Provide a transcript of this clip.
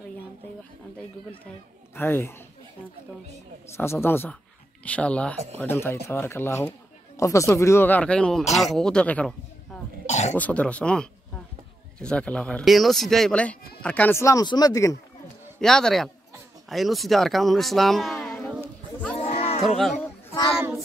Hadday gogol tahay. Hay, saasaa doonaysaa, insha Allah way dhan tahay, tabaaraka Allaahu. Qof kastoo videoga ka arkay inuu macnaha wax kugu deeqi karo kugu soo diro, sooma? Jazaaka Allahu khayr. Noo sii daayay bale arkaan islaam soma degan yaa daryaal hay noo sii daay arkaanul islaam. Kor u qaada.